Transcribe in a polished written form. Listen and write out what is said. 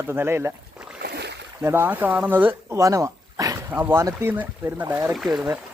നിലയില്ല. എന്നിട്ട് ആ കാണുന്നത് വനമാണ്. ആ വനത്തിൽ നിന്ന് വരുന്ന ഡയറക്റ്റ് വരുന്ന.